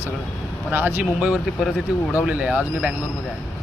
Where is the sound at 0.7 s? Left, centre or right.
Right.